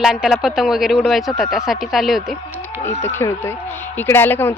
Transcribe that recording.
आणि त्याला पतंग वगैरे उडवायचा होता, त्यासाठीच आले होते. इथं खेळतोय. इकडे आलं का मग.